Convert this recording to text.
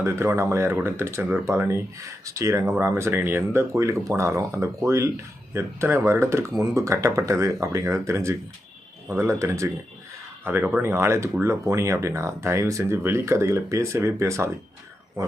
அது திருவண்ணாமலையாக இருக்கட்டும், திருச்செந்தூர், பழனி, ஸ்ரீரங்கம், ராமேஸ்வரம், எந்த கோயிலுக்கு போனாலும் அந்த கோயில் எத்தனை வருடத்திற்கு முன்பு கட்டப்பட்டது அப்படிங்கிறத தெரிஞ்சுக்கங்க. முதல்ல தெரிஞ்சுக்கங்க. அதுக்கப்புறம் நீங்கள் ஆலயத்துக்கு உள்ளே போனீங்க அப்படின்னா தயவு செஞ்சு வெளிக்கதைகளை பேசவே பேசாதீங்க. உங்கள்